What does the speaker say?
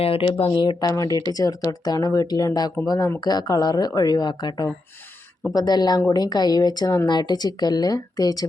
ഒരു ഭംഗി കിട്ടാൻ വേണ്ടിയിട്ട് ചേർത്ത് കൊടുത്താണ്. വീട്ടിലുണ്ടാക്കുമ്പോൾ നമുക്ക് ആ കളറ് ഒഴിവാക്കാം കേട്ടോ. അപ്പോൾ ഇതെല്ലാം കൂടി കൈ വെച്ച് നന്നായിട്ട് ചിക്കനിൽ തേച്ച്.